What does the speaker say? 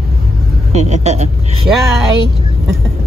Shy.